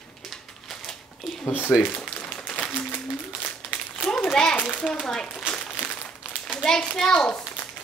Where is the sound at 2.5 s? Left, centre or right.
Left.